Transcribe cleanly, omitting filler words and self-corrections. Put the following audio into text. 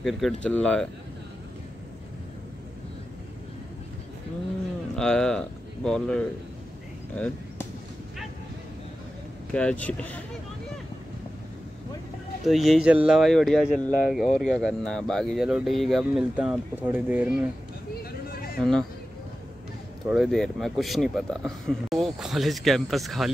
Cricket चल रहा है। आया बॉलर, कैच। तो यही चल रहा भाई, बढ़िया चल रहा है, और क्या करना है बाकी। चलो ठीक है, अब मिलते हैं आपको थोड़ी देर में, है ना, थोड़ी देर में, कुछ नहीं पता। वो कॉलेज कैंपस खाली।